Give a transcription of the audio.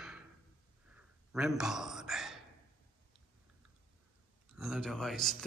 REMPOD. Another device.